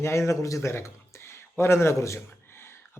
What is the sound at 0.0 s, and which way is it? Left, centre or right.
Speech, left.